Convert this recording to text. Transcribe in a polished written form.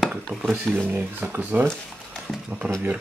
Попросили меня их заказать на проверку.